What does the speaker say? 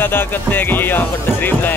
अदा करते हैं कि ये यहाँ पर तशरीफ़ लाए।